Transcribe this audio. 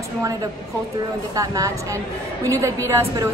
We wanted to pull through and get that match, and we knew they beat us, but it was